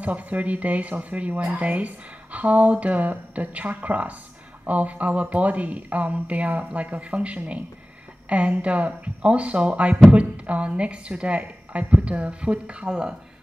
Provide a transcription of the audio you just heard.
Of 30 days or 31 days, how the chakras of our body, they are like a functioning. And also I put next to that, I put the food color.